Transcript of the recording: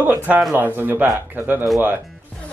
I've got tan lines on your back. I don't know why.